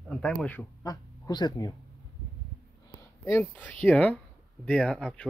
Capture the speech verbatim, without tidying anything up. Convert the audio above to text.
Untie my shoe. Ah, who said mew? And here they are actually.